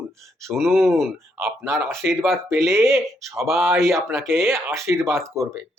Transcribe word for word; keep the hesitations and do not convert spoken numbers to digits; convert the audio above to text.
শুনুন, আপনার আশীর্বাদ পেলে সবাই আপনাকে আশীর্বাদ করবে।